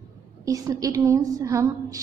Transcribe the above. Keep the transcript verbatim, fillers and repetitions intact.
इस it means हम।